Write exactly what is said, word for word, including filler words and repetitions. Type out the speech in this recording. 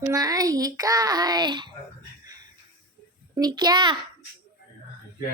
नाही काय निक्या.